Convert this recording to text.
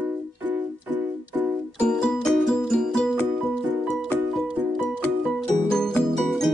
(no speech)